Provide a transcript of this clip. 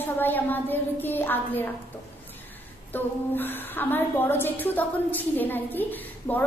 সবাই আমাদেরকে আগলে রাখতো। তো আমার বড় জেঠু তখন ছিলেন আর কি, বড়।